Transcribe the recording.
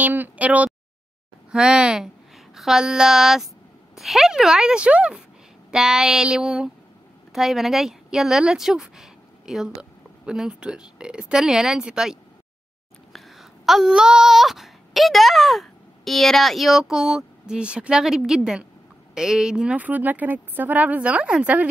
الرد. ها خلصت. حلو، عايزه أشوف. تعالوا. طيب أنا جاية، يلا يلا تشوف. يلا ربنا يستر. استني يا نانسي. طيب الله، إيه ده؟ إيه رأيكم؟ دي شكلها غريب جدا. إيه دي؟ المفروض مكنه سفر عبر الزمن، هنسافر.